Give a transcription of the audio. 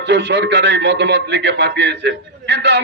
সরকার এই মতামত লিখে পাঠিয়েছে। কিন্তু।